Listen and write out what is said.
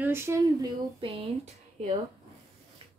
Prussian blue paint here.